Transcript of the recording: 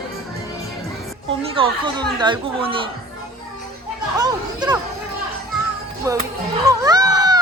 거미가 없어졌는데 알고 보니. 어우, 힘들어. 뭐야, 여기.